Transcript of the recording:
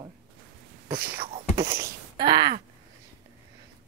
Ah!